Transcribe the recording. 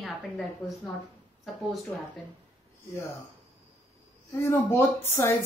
Happened that was not supposed to happen. Yeah. Both sides.